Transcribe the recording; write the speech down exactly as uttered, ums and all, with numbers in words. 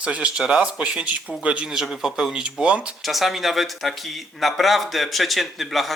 Coś jeszcze raz, poświęcić pół godziny, żeby popełnić błąd. Czasami nawet taki naprawdę przeciętny blacharz.